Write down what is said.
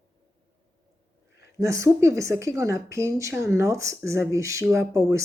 Na słupie wysokiego napięcia noc zawiesiła.